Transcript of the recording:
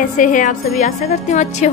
कैसे हैं आप सभी? आशा करती हूँ अच्छे।